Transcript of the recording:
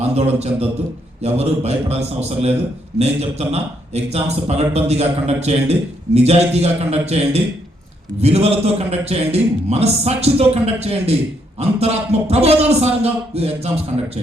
ఆందోళన చెందొద్దు, ఎవరు భయపడాల్సిన అవసరం లేదు. నేను చెప్తున్నా, ఎగ్జామ్స్ పగడ్బందీగా కండక్ట్ చేయండి, నిజాయితీగా కండక్ట్ చేయండి, విలువలతో కండక్ట్ చేయండి, మనస్సాక్షితో కండక్ట్ చేయండి, అంతరాత్మ ప్రబోధానుసారంగా ఎగ్జామ్స్ కండక్ట్ చేయండి.